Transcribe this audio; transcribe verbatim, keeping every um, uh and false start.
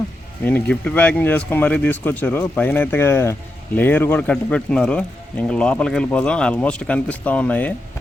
నేను gift packing చేసుకుని మరీ తీసుకొచ్చారు. పైన అయితే లేయర్ కూడా కట్టి పెట్టున్నారు. ఇంకా లోపలికి వెళ్ళిపోదాం. ఆల్మోస్ట్ కనిపిస్తూ ఉన్నాయి.